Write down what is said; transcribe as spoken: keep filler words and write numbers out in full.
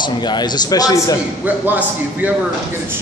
Guys, especially the Watsky, Watsky, if we ever get a